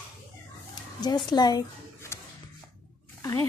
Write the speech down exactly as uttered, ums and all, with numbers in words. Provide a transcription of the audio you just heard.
Just like I